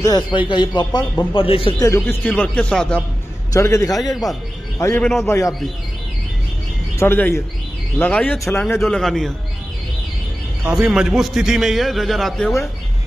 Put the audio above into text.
एसपाई का ये proper bumper देख सकते हैं जो कि स्टील वर्क के साथ है। आप चढ़ के दिखाएंगे एक बार। आइए विनोद भाई, आप भी चढ़ जाइए, लगाइए छलांगे जो लगानी है। काफी मजबूत स्थिति में ये नजर आते हुए।